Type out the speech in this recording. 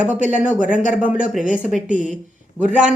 పిల్లను గుర్రం గర్భంలో ప్రవేశపెట్టి గుర్రాన్ని.